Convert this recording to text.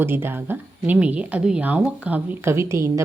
ಓದಿದಾಗ ನಿಮಗೆ ಅದು ಯಾವ ಕವಿತೆಯಿಂದ.